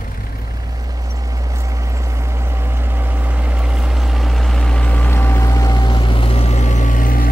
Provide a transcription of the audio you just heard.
(no speech)